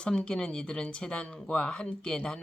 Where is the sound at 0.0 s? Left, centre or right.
Centre.